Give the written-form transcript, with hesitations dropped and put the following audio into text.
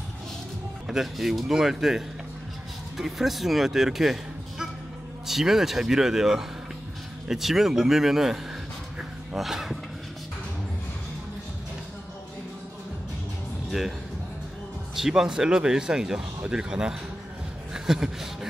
근데 이 운동할 때, 특히 프레스 종류할 때 이렇게 지면을 잘 밀어야 돼요. 이 지면을 못 밀면은 이제 지방 셀럽의 일상이죠. 어딜 가나.